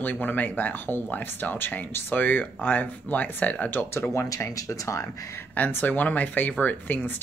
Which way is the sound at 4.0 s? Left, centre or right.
Left.